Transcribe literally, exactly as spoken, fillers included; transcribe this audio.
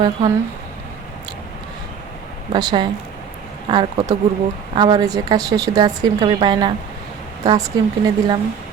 এখন বাসায়, আর কত ঘুরবো। আবার ওই যে কাশিয়া শুধু আইসক্রিম খাবে পায় না, তো আইসক্রিম কিনে দিলাম।